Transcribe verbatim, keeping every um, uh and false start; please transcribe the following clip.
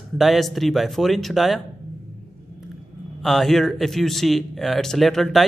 Dia is three by four inch dia. Uh, here if you see, uh, it's a lateral tie.